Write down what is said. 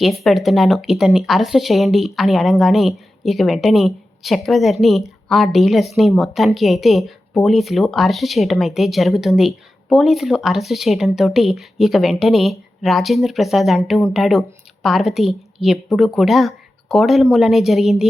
Case పెడుతున్నాను, ఇతన్ని arrest చేయండి అని అనగానే ఇక వెంటనే చక్రధర్ని ఆ డీలర్స్ని మొత్తానికి అయితే పోలీసులు అరెస్టు చేయటం అయితే జరుగుతుంది. పోలీసులు అరెస్టు చేయడంతో ఇక వెంటనే రాజేంద్ర ప్రసాద్ అంటూ ఉంటాడు, పార్వతి ఎప్పుడూ కూడా కోడలు మూలనే జరిగింది.